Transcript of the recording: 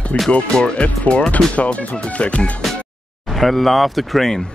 We go for f4, 0.002 of a second. I love the crane.